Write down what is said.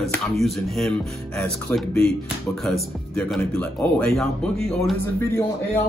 I'm using him as clickbait because they're gonna be like, oh, AI Boogie, oh, there's a video on AI.